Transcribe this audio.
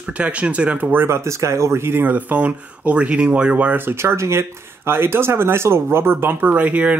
Protection, so you don't have to worry about this guy overheating or the phone overheating while you're wirelessly charging it. It does have a nice little rubber bumper right here.